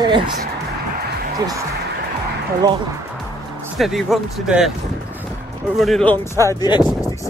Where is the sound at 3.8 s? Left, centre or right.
Centre.